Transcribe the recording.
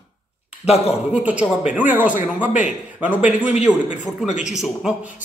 D'accordo, tutto ciò va bene. L'unica cosa che non va bene, vanno bene 2 milioni, per fortuna che ci sono.